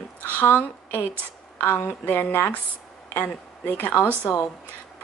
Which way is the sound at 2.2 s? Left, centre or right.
Left.